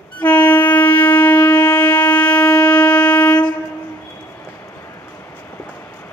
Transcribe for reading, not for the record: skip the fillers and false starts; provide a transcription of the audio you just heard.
(no speech)